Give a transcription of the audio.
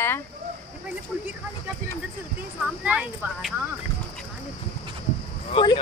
पहले फुल्की खा ले क्या, फिर अंदर चलते हैं, शाम को आएंगे बाहर। हाँ।